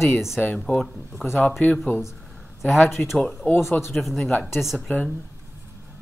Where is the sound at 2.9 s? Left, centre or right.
Centre.